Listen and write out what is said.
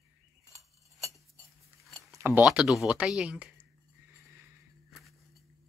A bota do vô tá aí ainda.